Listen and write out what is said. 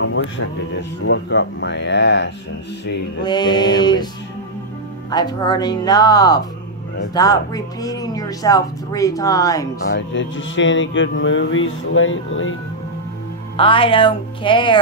I wish I could just look up my ass and see the damage. I've heard enough. Okay. Stop repeating yourself 3 times. All right, did you see any good movies lately? I don't care.